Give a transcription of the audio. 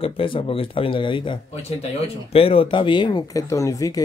Que pesa porque está bien delgadita. 88. Pero está bien que tonifique.